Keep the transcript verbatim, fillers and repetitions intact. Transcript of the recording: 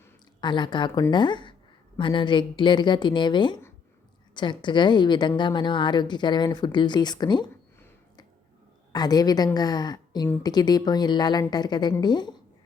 అలా కాకుండా మనం రెగ్యులర్గా తినేవే చక్కగా ఈ విధంగా మనం ఆరోగ్యకరమైన ఫుడ్లు తీసుకుని, అదేవిధంగా ఇంటికి దీపం ఇల్లాలంటారు కదండి.